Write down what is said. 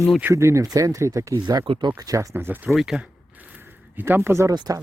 Ну, чуть ли не в центрі такий закуток, частна застройка. І там позаростало.